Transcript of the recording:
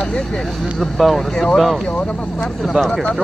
This is a bone. This is a bone. It's a bone.